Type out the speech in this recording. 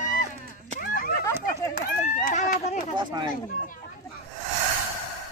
তাড়াতাড়ি।